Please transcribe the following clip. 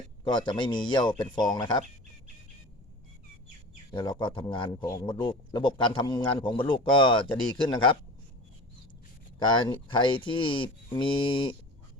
ก็จะไม่มีเยี่ยวเป็นฟองนะครับ แล้วเราก็ทำงานของมดลูก ระบบการทำงานของมดลูกก็จะดีขึ้นนะครับ การใครที่มี